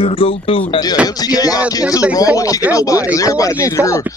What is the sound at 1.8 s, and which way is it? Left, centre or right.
Speech, right.